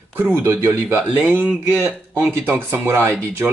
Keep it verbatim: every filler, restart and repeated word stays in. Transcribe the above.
Crudo di Olivia Laing, Honky Tonk Samurai di Joe.